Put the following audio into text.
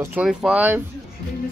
It's 25.